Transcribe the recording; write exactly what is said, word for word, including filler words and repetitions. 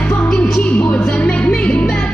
Fucking keyboards and make me the best.